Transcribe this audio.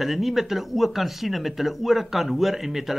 Hulle nie met hulle oë kan sien en met hulle ore kan hoor en met hulle